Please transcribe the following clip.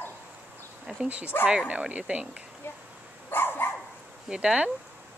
I think she's tired now. What do you think? Yeah. You done?